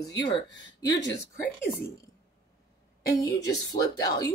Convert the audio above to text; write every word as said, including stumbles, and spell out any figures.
You're, you're just crazy. And you just flipped out. You